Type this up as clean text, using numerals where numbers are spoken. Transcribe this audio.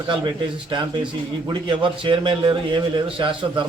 పెట్టేసి స్టాంప్ వేసి ఈ గుడికి ఎవరు చైర్మన్ లేరు, ఏమీ లేదు, శాశ్వత.